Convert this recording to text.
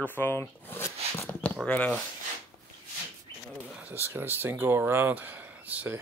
Microphone. We're gonna just this thing go around. Let's see.